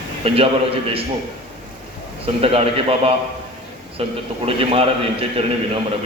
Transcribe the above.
पंजाबरावजी देशमुख, संत गाडगेबाबा, संत तुकडोजी महाराज यांच्या चरणी विनम्र.